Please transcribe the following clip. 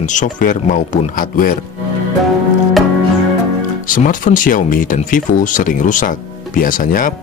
Software maupun hardware. Smartphone Xiaomi dan Vivo sering rusak. Biasanya.